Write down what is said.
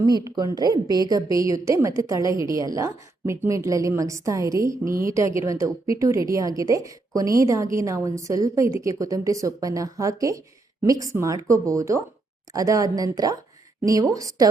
ಇಟ್ಕೊಂಡ್ರೆ ಬೇಗ ಬೇಯುತ್ತೆ ಮತ್ತು ತಳ ಹಿಡಿಯಲ್ಲ. ಮಿಡ್ಲಲ್ಲಿ ಮಗ್ಸ್ತಾ ಇರಿ. ನೀಟಾಗಿರುವಂಥ ಉಪ್ಪಿಟ್ಟು ರೆಡಿಯಾಗಿದೆ. ಕೊನೆಯದಾಗಿ ನಾವು ಒಂದು ಸ್ವಲ್ಪ ಇದಕ್ಕೆ ಕೊತ್ತಂಬರಿ ಸೊಪ್ಪನ್ನು ಹಾಕಿ ಮಿಕ್ಸ್ ಮಾಡ್ಕೋಬೋದು. ಅದಾದ ನಂತರ ನೀವು ಸ್ಟವ್.